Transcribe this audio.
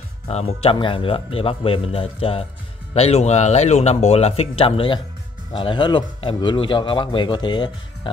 100.000 nữa để bác về mình lấy luôn 5 bộ là phí 100 nữa nha. Lấy hết luôn, em gửi luôn cho các bác về có thể.